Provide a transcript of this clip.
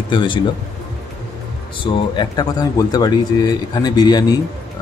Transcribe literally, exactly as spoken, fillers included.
হয়েছিল। সো একটা কথা আমি বলতে পারি যে এখানে বিরিয়ানি।